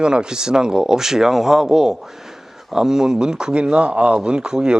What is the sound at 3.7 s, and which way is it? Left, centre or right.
Speech, right.